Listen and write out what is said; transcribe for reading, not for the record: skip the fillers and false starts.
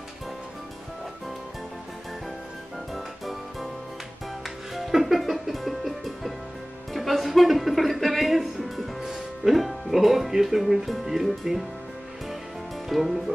¿Qué pasó? ¿Por qué te ríes? No, aquí estoy muy tranquilo, aquí. Todo.